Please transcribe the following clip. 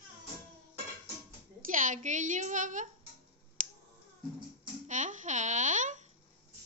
क्या कर लियो बाबा? आहा।